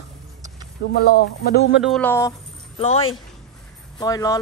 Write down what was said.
ดูมารอ มาดู มาดูรอ ลอย ลอย รอ